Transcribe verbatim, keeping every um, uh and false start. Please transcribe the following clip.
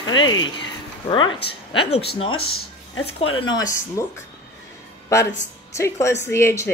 Hey, right, that looks nice. That's quite a nice look, but it's too close to the edge there.